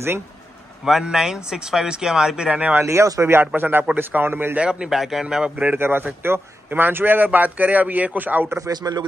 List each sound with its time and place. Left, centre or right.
0.8 s speech: centre
2.7 s speech: right
4.6 s speech: centre
5.7 s a man's voice: right
8.6 s a man's voice: right